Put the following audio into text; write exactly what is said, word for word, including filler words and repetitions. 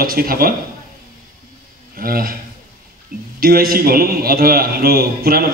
लक्ष्मी थापा, डिवाइसी भनौँ अथवा हाम्रो पुरानो।